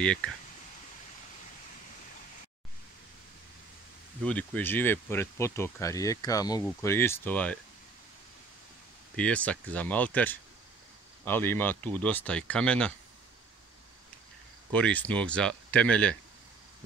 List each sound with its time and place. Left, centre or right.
0.0 s speech: centre
4.2 s speech: centre
9.1 s speech: centre
14.7 s speech: centre